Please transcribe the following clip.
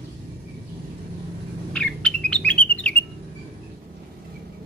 (no speech)